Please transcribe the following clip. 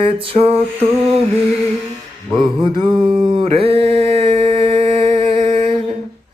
তুমি বহুদূরে।